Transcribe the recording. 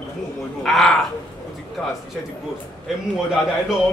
Mú wọn náà. Ó ti cast, iṣẹ́ ti bọ́ọ̀sì. Ẹ mú wọn dáadáa, ẹ lọ́wọ́.